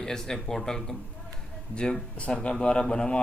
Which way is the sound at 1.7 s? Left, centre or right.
Centre.